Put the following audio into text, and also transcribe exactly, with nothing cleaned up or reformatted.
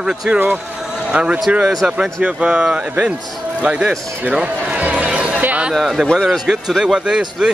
Retiro, and Retiro is uh, plenty of uh, events like this, you know. Yeah. And uh, the weather is good today. What day is today?